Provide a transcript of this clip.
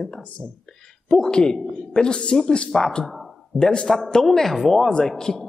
Por quê? Pelo simples fato dela estar tão nervosa que